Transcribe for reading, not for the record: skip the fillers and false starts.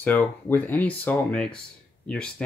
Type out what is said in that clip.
So with any salt mix, your